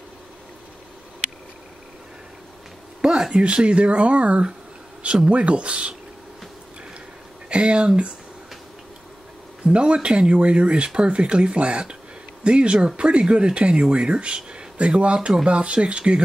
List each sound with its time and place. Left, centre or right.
3.0 s speech: centre
3.3 s speech: right
7.4 s speech: right
9.7 s speech: right
15.1 s speech: centre
15.4 s speech: right